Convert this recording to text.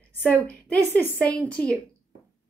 So this is saying to you,